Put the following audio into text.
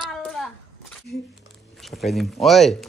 सकाइदिउँ। ओइ।